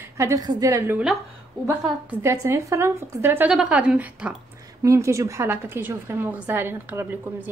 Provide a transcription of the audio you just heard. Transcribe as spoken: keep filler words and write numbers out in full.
هذه القصديره الأولى، وباقا القصديره الثانية في الفران، القصديره الثالثة باقا غادي نحطها. المهم كيجيو بحال هكا، كيجيو vraiment غزالين. نقرب لكم مزيان.